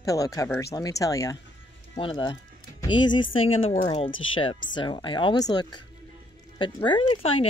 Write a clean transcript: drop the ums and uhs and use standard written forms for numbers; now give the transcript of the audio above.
Pillow covers, let me tell you. One of the easiest thing in the world to ship. So I always look, but rarely find